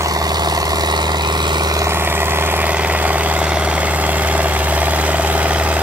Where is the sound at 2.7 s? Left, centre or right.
Right.